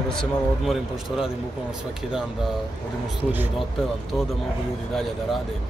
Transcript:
Da se malo odmorim, pošto radim bukvalno svaki dan, da odem u studio da otpevam to, da mogu ljudi dalje da rade.